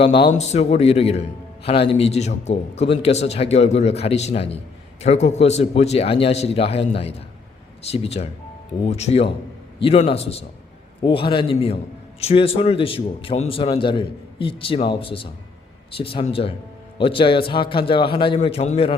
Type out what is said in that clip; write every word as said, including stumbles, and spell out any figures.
마음속으로 이르기를 하나님이 잊으셨고 그분께서 자기 얼굴을 가리시나니 결코 그것을 보지 아니하시리라 하였나이다. 십이 절 오 주여, 일어나소서. 오 하나님이여, 주의 손을 드시고 겸손한 자를 잊지 마옵소서. 십삼 절 어찌하여 사악한 자가 하나님을 경멸하나.